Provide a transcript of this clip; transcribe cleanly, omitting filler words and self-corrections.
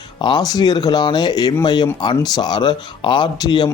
ஆசிரியர்களான MIM Ansar, RTM.